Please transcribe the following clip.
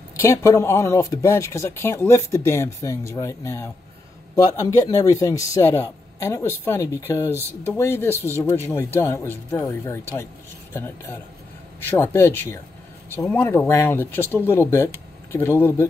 Can't put them on and off the bench because I can't lift the damn things right now. But I'm getting everything set up. And it was funny because the way this was originally done, it was very, very tight and it had a sharp edge here. So I wanted to round it just a little bit, give it a little bit.